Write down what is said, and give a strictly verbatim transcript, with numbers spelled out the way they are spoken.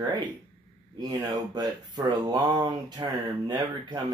Great, you know, but for a long term, never come.